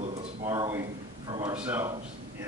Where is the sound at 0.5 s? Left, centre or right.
Centre.